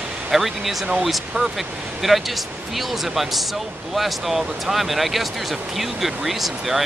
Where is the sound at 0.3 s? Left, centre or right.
Centre.